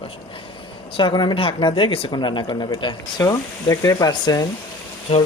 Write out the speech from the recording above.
So এখন আমি ঢাকনা দিয়ে কিছুক্ষণ রান্না করে নেবো এটা। সো দেখতেই পারছেন ঝোল।